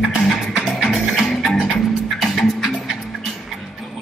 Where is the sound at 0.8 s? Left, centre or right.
Centre.